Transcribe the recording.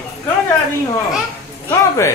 कहाँ जा रही हो? कहाँ पे?